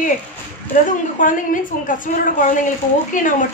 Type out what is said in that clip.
அதாவது உங்கள் குழந்தைங்க மீன்ஸ் உங்கள் கஸ்டமரோட குழந்தைங்களுக்கு ஓகே நான் மட்டும்.